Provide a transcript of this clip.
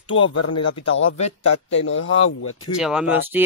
Tuon verran niillä pitää olla vettä, ettei noi hauet hyppää. Siellä on myös.